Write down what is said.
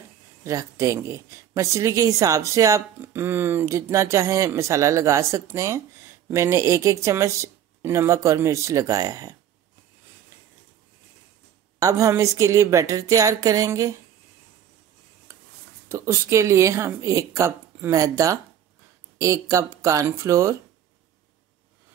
रख देंगे। मछली के हिसाब से आप जितना चाहें मसाला लगा सकते हैं। मैंने एक एक चम्मच नमक और मिर्च लगाया है। अब हम इसके लिए बैटर तैयार करेंगे। तो उसके लिए हम 1 कप मैदा, 1 कप कॉर्नफ्लोर,